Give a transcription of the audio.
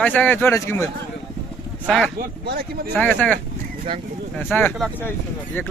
काय सांगायचं जोडाची किंमत? सांगा सांगा सांगा. हा, सांगा. 1.